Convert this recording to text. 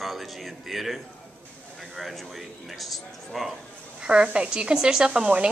Psychology and theater. I graduate next fall. Perfect. Do you consider yourself a morning